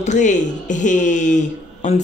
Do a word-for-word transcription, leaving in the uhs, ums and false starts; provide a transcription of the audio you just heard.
Et on ne